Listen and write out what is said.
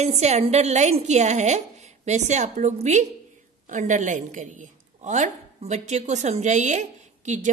से अंडरलाइन किया है वैसे आप लोग भी अंडरलाइन करिए और बच्चे को समझाइए कि जब।